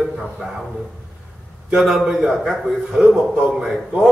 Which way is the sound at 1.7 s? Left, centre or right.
Centre.